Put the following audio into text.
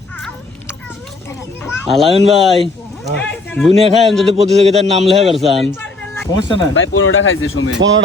আলামিন ভাই, বুনিয়া খায় যদি প্রতিযোগিতার নাম লেখা পারছেন। সমস্যা নাই। ভাই, 15টা খাইছে সময়। 15।